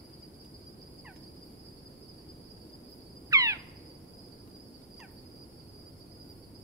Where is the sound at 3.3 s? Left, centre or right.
Centre.